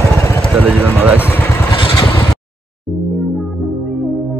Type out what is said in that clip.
ଚଲେ ଯିବା ଗାଇସ୍।